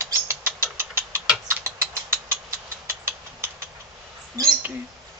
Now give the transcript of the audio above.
Mickey.